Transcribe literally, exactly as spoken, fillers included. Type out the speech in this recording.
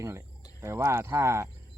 งแหละแต่ว่าถ้า